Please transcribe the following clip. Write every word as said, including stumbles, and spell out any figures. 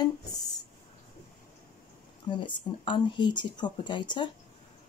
And it's an unheated propagator.